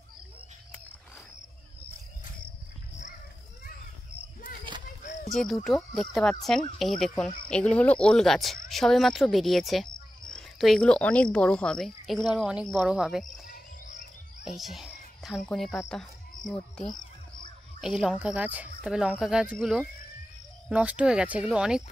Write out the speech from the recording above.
যে দুটো দেখতে পাচ্ছেন, এই দেখুন, এগুলো হলো ওল গাছ, সবেমাত্র বেরিয়েছে। তো এগুলো অনেক বড় হবে, এগুলো আরো অনেক বড় হবে। এই যে থানকুনি পাতা ভর্তি, এই যে লঙ্কা গাছ, তবে লঙ্কা গাছগুলো নষ্ট হয়ে গেছে, এগুলো অনেক।